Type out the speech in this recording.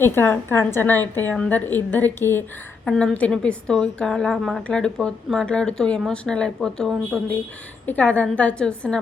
ఇక కాంచన అయితే ఇద్దరికి అన్నం తినిపిస్తూ ఇక అలా మాట్లాడుతూ ఎమోషనల్ అయిపోతూ ఉంటుంది. ఇక అదంతా చూసిన.